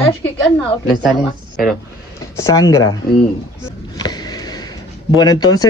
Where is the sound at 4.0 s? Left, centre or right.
Centre.